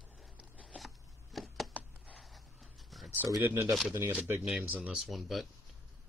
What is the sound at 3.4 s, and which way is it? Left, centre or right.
Speech, right.